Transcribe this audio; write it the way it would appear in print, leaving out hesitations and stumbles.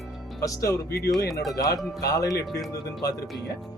First ஒரு video என்னோட garden காலையில் எப்படி இருந்ததுன்னு பார்த்துருப்பீங்க.